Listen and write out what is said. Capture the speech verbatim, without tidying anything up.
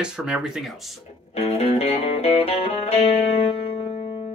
From everything else.